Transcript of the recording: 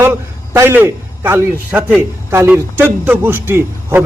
তাইলে কালীর সাথে কালীর 14 গোষ্ঠী হবে।